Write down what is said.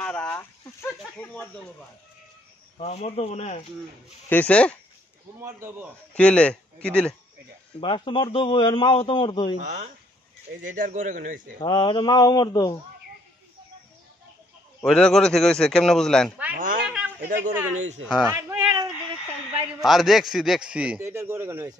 কিসে কি হইলে? কি দিলে? বাস তো মর দেবো, আর মাও তো মর দই। হ্যাঁ, এই যে এটার গড়ে কেন হইছে? হ্যাঁ, এটা মাও মর দো। ওইটার করে থেকে হইছে, কেমনে বুঝলেন? হ্যাঁ, এটার গড়ে কেন হইছে? হ্যাঁ, আর দেখছি দেখছি। এটার গড়ে কেন হইছে?